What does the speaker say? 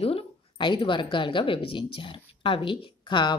ఐదు వర్గాలుగా విభజించారు. అవి.